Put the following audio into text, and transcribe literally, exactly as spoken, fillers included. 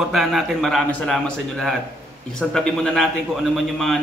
Natin, maraming salamat sa inyo lahat. Isantabi muna natin kung ano man yung mga